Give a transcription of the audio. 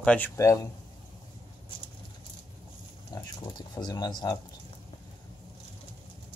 Trocar de pele. Acho que vou ter que fazer mais rápido.